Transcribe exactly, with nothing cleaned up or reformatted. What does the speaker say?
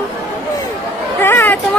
হ্যাঁ, তোমার।